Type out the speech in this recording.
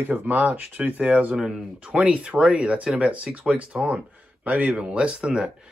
Of March 2023. That's in about 6 weeks' time, maybe even less than that.